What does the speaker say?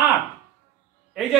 8। এই যে।